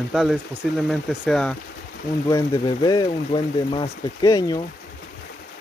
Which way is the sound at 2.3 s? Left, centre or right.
Centre.